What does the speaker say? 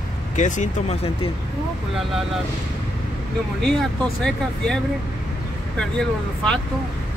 ¿Qué síntomas sentí? No, pues la neumonía, tos seca, fiebre, perdí el olfato.